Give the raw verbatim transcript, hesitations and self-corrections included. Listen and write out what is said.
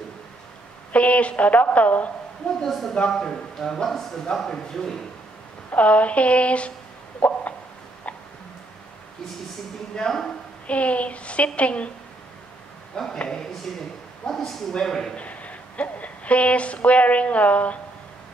He is a doctor. What does the doctor, uh, what is the doctor doing? Uh, he is Is he sitting down? He sitting. Okay, he's sitting. What is he wearing? He is wearing a.